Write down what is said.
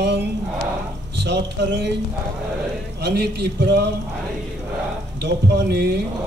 Ang saktharwi ani Tipra dophani.